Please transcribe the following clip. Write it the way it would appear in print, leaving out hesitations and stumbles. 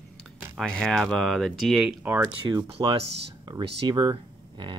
I have the D8R2 Plus receiver.